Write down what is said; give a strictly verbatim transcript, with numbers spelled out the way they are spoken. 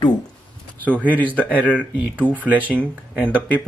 two. So here is the error E two flashing and the paper.